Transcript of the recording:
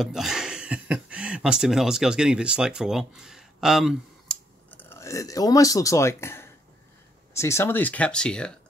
Must admit, I was getting a bit slack for a while. It almost looks like, see, some of these caps here.